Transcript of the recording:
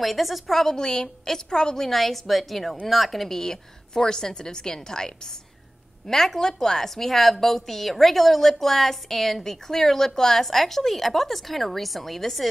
Wait, this is probably, it's probably nice, but you know, not going to be for sensitive skin types. MAC Lipglass. We have both the regular lip gloss and the clear lip gloss. I bought this kind of recently. This